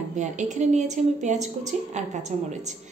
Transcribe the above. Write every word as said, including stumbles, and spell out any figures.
আর এখানে নিয়েছি আমি পেঁয়াজ কুচি আর কাঁচামরিচ।